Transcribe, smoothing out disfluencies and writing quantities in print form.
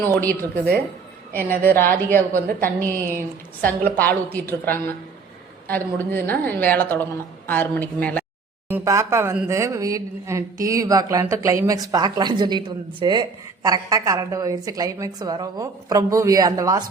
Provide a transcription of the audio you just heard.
ஓடிட்டு இருக்குது. என்னது, ராதிகாவுக்கு வந்து தண்ணி சங்கில் பால் ஊற்றிட்டு இருக்கிறாங்க. அது முடிஞ்சதுன்னா வேலை தொடங்கணும் 6 மணிக்கு மேலே. எங்கள் பாப்பா வந்து வீடு டிவி பார்க்கலான்ட்டு கிளைமேக்ஸ் பார்க்கலான்னு சொல்லிட்டு இருந்துச்சு. கரெக்டாக கரண்ட் போயிடுச்சு. கிளைமேக்ஸ் வரவும் பிரபு அந்த வாஷ்.